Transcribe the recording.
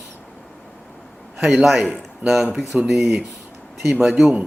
ให้ไล่นางภิกษุณี ที่มายุ่ง